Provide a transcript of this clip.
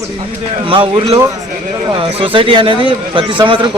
మా ఊర్లో సొసైటీ అనేది ప్రతి సంవత్సరం.